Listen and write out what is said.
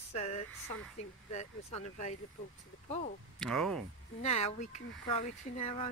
Something that was unavailable to the poor. Oh. Now we can grow it in our own.